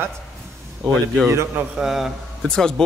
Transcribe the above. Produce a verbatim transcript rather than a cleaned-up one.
Dan heb je Oh, yo. hier ook nog... Uh... Dit is trouwens.